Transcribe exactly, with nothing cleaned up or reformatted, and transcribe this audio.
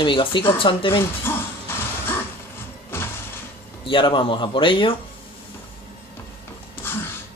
Enemigo así constantemente. Y ahora vamos a por ello.